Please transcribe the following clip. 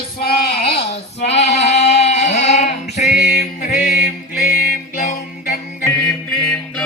స్వాహా స్వాహా. ఓం శ్రీం హ్రీం క్లీం గ్లౌం గం హ్రీం క్లీం.